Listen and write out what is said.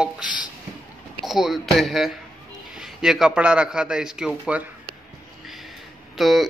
Box खोलते हैं। ये कपड़ा रखा था इसके ऊपर, तो।